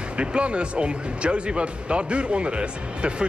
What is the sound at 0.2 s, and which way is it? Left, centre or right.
Speech, right.